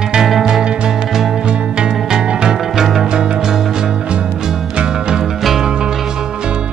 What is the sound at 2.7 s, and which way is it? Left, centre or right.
Music, centre.